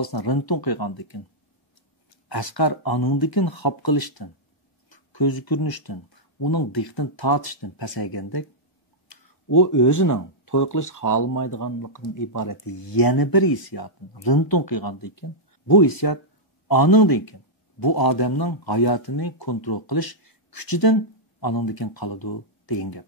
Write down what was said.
رېنتون قىلغاندىكىن، ئەسقەر ئانىڭدىكىن خاپا قىلىشتىن، كۆزگە كۆرۈنۈشتىن، ئۇنىڭ دىققىتىنى تارتىشتىن پەسەيگەندەك، ئۇ ئۆزىنىڭ توي قىلىشنى خالىمايدىغانلىقىدىن ئىبارەت يەنە بىر ھېسسىياتىنى رېنتون قىلغاندىن كېيىن، بۇ ھېسسىيات ئانىڭدىن كېيىن بۇ ئادەمنىڭ ھاياتىنى كونترول قىلىش كۈچىدىن ئانىڭدىن كېيىن قالىدۇ دېگەن گەپ.